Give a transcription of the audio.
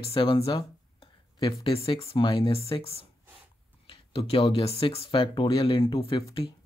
7 ज़ा 56 माइनस 6, तो क्या हो गया 6 फैक्टोरियल इंटू 50।